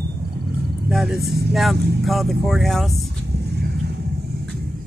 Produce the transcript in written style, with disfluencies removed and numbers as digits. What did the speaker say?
That is now called the courthouse.